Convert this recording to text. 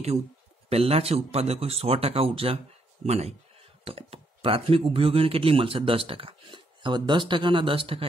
કે પહેલાં છે ઉત્પાદકોએ 100% ઉર્જા બનાવી, તો પ્રાથમિક ઉપયોગીઓને કેટલી મળશે? 10%. હવે 10%ના 10%.